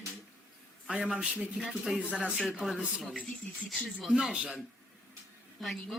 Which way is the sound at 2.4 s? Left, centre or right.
Centre.